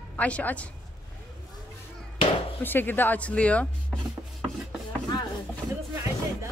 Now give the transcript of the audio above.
Ayşe aç. Bu şekilde açılıyor.